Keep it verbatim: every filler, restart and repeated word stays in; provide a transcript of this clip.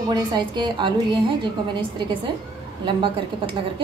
बड़े साइज़ के आलू लिए हैं जिनको मैंने इस तरीके से लंबा करके पतला करके।